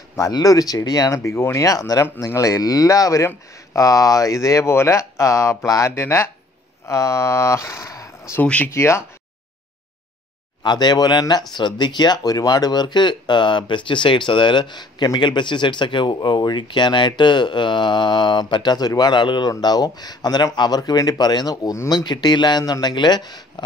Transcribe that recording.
നല്ലൊരു ചെടിയാണ് ബിഗോണിയ. അന്നേരം നിങ്ങളെല്ലാവരും ഇതേപോലെ പ്ലാന്റിനെ സൂക്ഷിക്കുക, അതേപോലെ തന്നെ ശ്രദ്ധിക്കുക. ഒരുപാട് പേർക്ക് പെസ്റ്റിസൈഡ്സ്, അതായത് കെമിക്കൽ പെസ്റ്റിസൈഡ്സ് ഒക്കെ ഒഴിക്കാനായിട്ട് പറ്റാത്ത ഒരുപാട് ആളുകളുണ്ടാവും. അന്നേരം അവർക്ക് വേണ്ടി പറയുന്നു, ഒന്നും കിട്ടിയില്ല എന്നുണ്ടെങ്കിൽ.